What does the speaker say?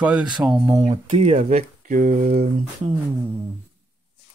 Sont montés avec.